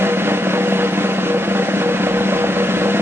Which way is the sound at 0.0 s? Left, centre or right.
Right.